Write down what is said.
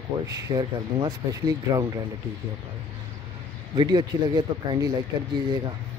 को शेयर कर दूंगा, specially ground reality के ऊपर। वीडियो अच्छी लगे तो काइंडली लाइक कर दीजिएगा।